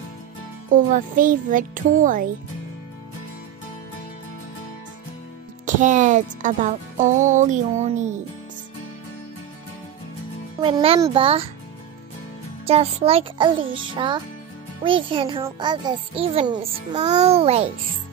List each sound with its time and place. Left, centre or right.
0.7 s a child's voice: right
5.8 s a child's voice: right
10.6 s a child's voice: right
12.6 s a child's voice: right